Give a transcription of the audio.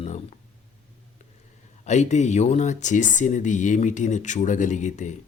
అయితే యోనా చేసినది ఏమిటిని చూడగలిగితే,